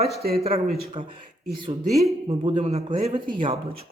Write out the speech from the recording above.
Бачите, є травичка. І сюди ми будемо наклеювати яблучко.